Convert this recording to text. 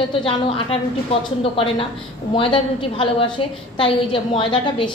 তো জানো আটার রুটি পছন্দ করে না, ময়দার রুটি ভালোবাসে, তাই ওই যে ময়দাটা বেশি।